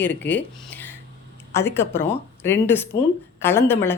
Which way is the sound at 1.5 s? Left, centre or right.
Centre.